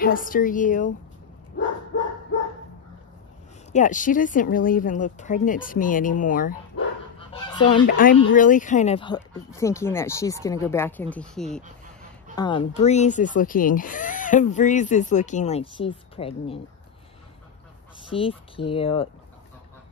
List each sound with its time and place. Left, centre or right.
0.0 s speech: left
3.7 s speech: left
7.8 s speech: left; by 11.6 s centre
12.4 s speech: centre
18.1 s speech: centre